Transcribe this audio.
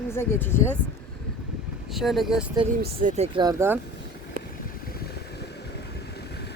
Geçeceğiz. Şöyle göstereyim size tekrardan.